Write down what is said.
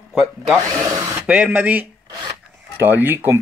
No, fermati. Togli.